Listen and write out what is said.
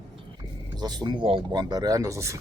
Засумував, банда, реально засумував.